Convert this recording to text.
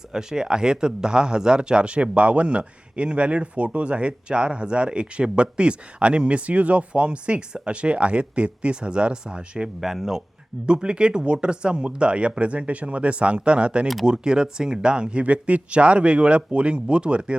असे आहेत 10,452, invalid photos आहेत 4132 आणि misuse of form 6 असे आहेत 33,692. डुप्लिकेट वोटर्सचा मुद्दा या प्रेझेंटेशनमध्ये सांगताना त्यांनी गुरकिरत सिंग डांग ही व्यक्ती चार वेगवेगळ्या पोलिंग बूथवरती.